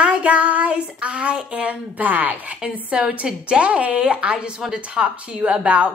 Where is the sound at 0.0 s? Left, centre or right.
Right.